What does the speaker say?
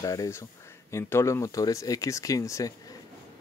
Eso en todos los motores X15.